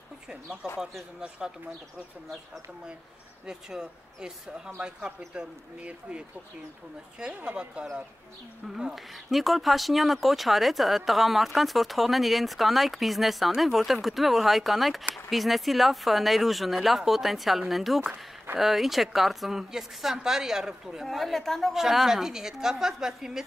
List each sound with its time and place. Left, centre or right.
0.3 s a woman's voice: centre
3.4 s a woman's voice: centre
7.4 s a woman's voice: centre
8.6 s speech: centre
21.7 s a woman's voice: centre